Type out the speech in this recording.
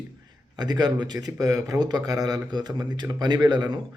అధికారులు వచ్చేసి ప్రభుత్వ కార్యాలయాలకు సంబంధించిన పని వేళలను.